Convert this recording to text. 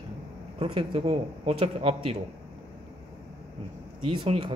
그렇게 되고 어차피 앞뒤로. 네 손이.